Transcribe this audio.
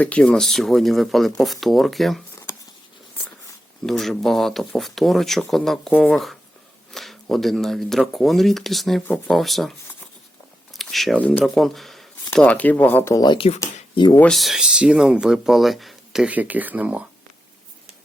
Такі у нас сьогодні випали повторки. Дуже багато повторочок однакових. Один навіть дракон рідкісний попався. Ще один дракон. Так, і багато лайків. І ось всі нам випали тих, яких нема.